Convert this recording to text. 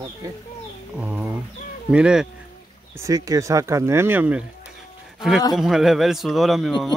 Oh, mire, sí que saca anemia, mire. Mire cómo le ve el sudor a mi mamá.